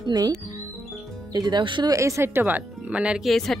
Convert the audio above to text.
নেই। এই যে দেখো, শুধু এই সাইডটা বাদ, মানে আর কি এই সাইড।